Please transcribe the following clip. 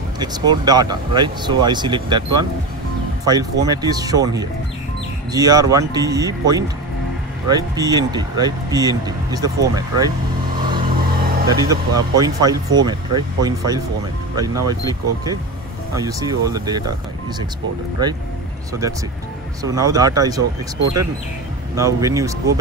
Export data, right? So I select that one. File format is shown here, GR1TE point, right? PNT, right? PNT is the format, right? That is the point file format, right? Point file format. Right now I click OK. Now you see all the data is exported, right? So that's it. So now the data is exported. Now when you go